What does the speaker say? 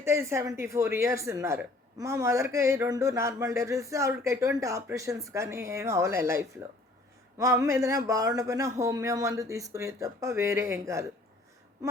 అయితే 74 ఇయర్స్ ఉన్నారు. మా మదర్కి రెండు నార్మల్ డెలివరీస్, ఆవిడకి ఎటువంటి ఆపరేషన్స్ కానీ ఏమీ అవ్వలే లైఫ్లో. మా అమ్మ ఏదైనా బాగుండకపోయినా హోమియో మందు తీసుకునేది తప్ప వేరే ఏం కాదు.